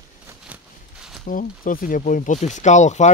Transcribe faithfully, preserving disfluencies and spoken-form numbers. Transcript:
No, to si nepoviem, po tých skaloch, fajn.